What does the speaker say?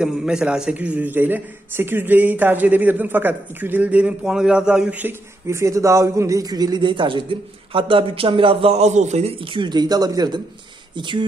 Mesela 800D ile 800D'yi tercih edebilirdim. Fakat 250D'nin puanı biraz daha yüksek ve fiyatı daha uygun diye 250D'yi tercih ettim. Hatta bütçem biraz daha az olsaydı 200D'yi de alabilirdim.